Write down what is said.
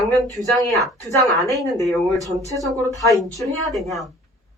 양면 두 장 안에 있는 내용을 전체적으로 다 인출해야 되냐?